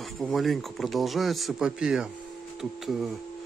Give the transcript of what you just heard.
Помаленьку продолжается эпопея. Тут.